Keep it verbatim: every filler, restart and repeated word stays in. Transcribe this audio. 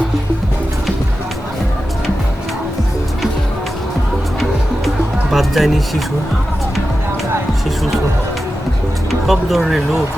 বাদ যায়নি শিশু শিশু সহ সব ধরনের লোক।